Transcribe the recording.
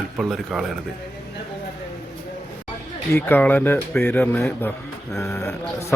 വലിപ്പമുള്ളൊരു കാളയാണിത്. ഈ കാളേന്റെ പേര് പറഞ്ഞ് ഇതാ.